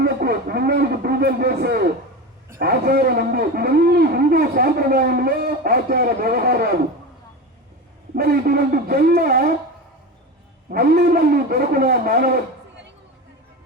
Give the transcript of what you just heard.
లింగానికి పూజలు చేసే ఆచారం ఉంది. ఇవన్నీ హిందూ సాంప్రదాయంలో ఆచార వ్యవహారాలు. మరి ఇటువంటి జన్మ మళ్ళీ మళ్ళీ దొరకన మానవ.